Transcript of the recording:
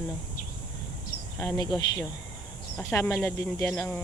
Negosyo. Kasama na din diyan ang